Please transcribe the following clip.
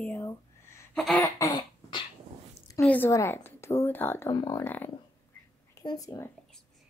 This is what I have to do all the morning. I can see my face.